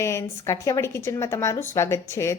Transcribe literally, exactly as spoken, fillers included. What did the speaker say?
Friends, Kathiawadi કિચનમાં તમારું સ્વાગત છે.